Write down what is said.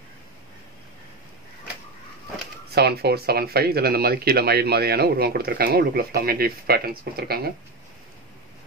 7475. இதில் இந்த மாதிரி கீழே மயில் மாதிரியான உருவம் கொடுத்துருக்காங்க. உள்ளுக்குள்ள ஃபுல்லாமே லீஃப் பேட்டர்ன்ஸ் கொடுத்துருக்காங்க.